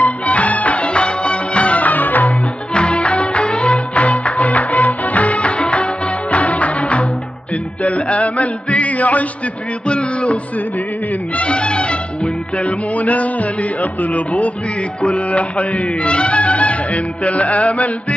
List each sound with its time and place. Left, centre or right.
0.0 s music: left
2.7 s music: left
9.8 s music: left